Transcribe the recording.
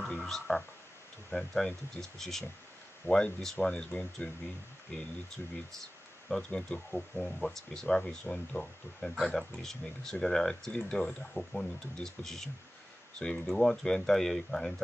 To use arc to enter into this position. Why this one is going to be a little bit not going to open, but it will have its own door to enter that position again. So there are three doors that open into this position. So if you want to enter here, you can enter.